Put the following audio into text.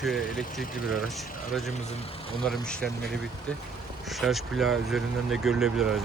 Elektrikli bir araç. Aracımızın onarım işlemleri bitti. Şarj plağı üzerinden de görülebilir aracın.